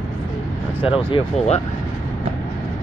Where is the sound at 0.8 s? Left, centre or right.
Left.